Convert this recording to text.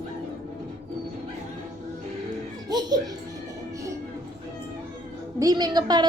Beam எங்க பாரு.